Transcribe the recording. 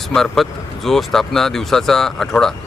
मार्फत जो स्थापना दिवसाचा आठवडा.